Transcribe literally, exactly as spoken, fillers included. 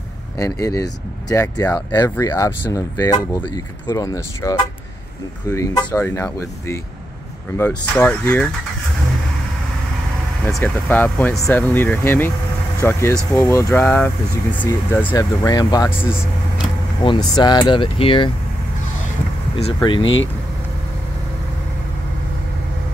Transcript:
And it is decked out. Every option available that you can put on this truck, including starting out with the remote start here. And it's got the five point seven liter Hemi. Truck is four-wheel drive. As you can see, it does have the Ram boxes on the side of it here. These are pretty neat.